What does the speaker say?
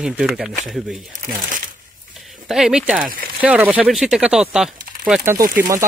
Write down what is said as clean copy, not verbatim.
Tyrkännyt se hyvin ja näin. Mutta ei mitään. Seuraavassa sitten katsotaan, ruvetaan tutkimaan.